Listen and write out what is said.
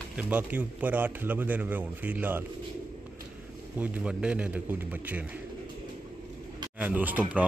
تے باقی اپر اٹھ لبھدے نیں پئے ہن فی الحال، کجھ وڈے نیں تے کجھ بچے نیں۔ ایہہ دوستو بھرا۔